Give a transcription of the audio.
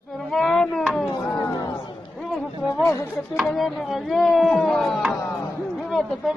Hermano, viva su trabajo que tiene allá en Nueva York. Viva que.